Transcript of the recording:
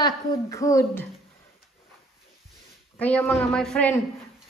Kudkod. Kaya mga my friend,